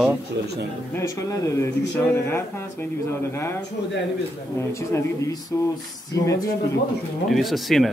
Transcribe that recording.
نه اشکال نداره، 290 غرب هست و این 290 غرب چیز نزدیک 230 متر طول. 230 متر.